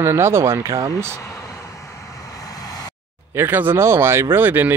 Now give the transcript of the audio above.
And another one comes. Here comes another one. I really didn't